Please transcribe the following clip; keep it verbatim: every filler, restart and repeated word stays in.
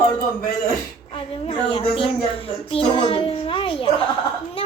Pardon beyler. Biraz Abim var ya. Benim, gazım geldi. Tutamadım. benim abim var ya. Ne.